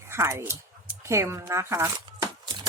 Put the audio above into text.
ไข่ เค็มนะคะ